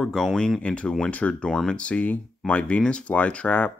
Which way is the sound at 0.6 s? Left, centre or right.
Left.